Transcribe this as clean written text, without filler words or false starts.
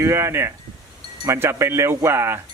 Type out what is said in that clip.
ชื้อเนี่ย มันจะเป็นเร็วกว่า